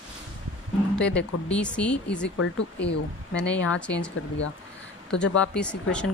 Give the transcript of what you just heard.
तो ये देखो DC is equal to AO, मैंने यहाँ चेंज कर दिया। तो जब आप इस इक्वेशन